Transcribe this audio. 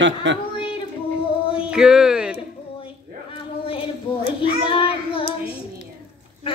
I'm a little boy. Good. I'm a little boy. He got gloves.